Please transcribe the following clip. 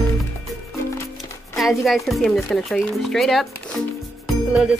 As you guys can see, I'm just going to show you straight up. It's a little